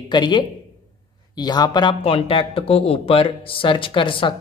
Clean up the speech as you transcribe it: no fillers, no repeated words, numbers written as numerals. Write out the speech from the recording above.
करिए। यहाँ पर आप कॉन्टैक्ट को ऊपर सर्च कर सकते।